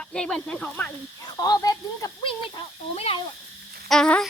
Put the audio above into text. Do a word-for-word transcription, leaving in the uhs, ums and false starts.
ยายเบิ้ลนั้นหอมมากเลยโอ้แบบถึงกับวิ่งไม่เถอะโอ้ไม่ได้ว่ะ อ่ะฮะ